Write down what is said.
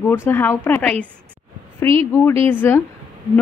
Goods have price. Free good is.